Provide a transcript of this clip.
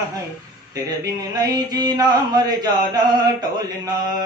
है, तेरे बिन नहीं जीना मर जाना ढोलना।